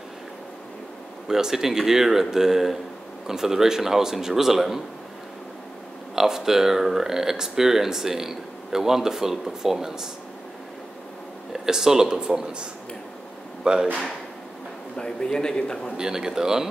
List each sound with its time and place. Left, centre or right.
1.2 s speech: centre
6.1 s speech: centre
11.5 s speech: centre
13.7 s speech: centre
15.0 s a man's voice: centre
16.0 s speech: centre